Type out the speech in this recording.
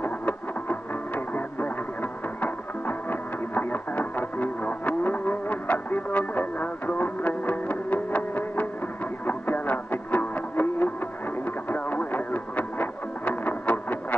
Que ya es medianoche y empieza el partido, un partido de las 12. Y escucha la afición, sí, en casa o en el coche, porque está.